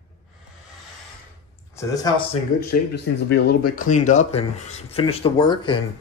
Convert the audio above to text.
So this house is in good shape. Just needs to be a little bit cleaned up and finish the work, and